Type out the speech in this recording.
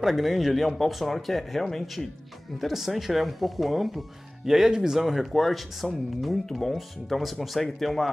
Para grande ali, é um palco sonoro que é realmente interessante, ele é um pouco amplo, e aí a divisão e o recorte são muito bons, então você consegue ter